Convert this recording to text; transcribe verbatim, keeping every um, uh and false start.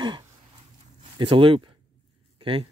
It's a loop. Okay.